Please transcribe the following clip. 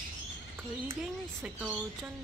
佢已經食到津。